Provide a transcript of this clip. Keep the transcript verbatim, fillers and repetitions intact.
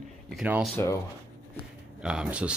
You can also, um, so.